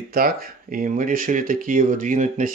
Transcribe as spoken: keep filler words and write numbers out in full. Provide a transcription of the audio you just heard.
Так, и мы решили такие вот двинуть на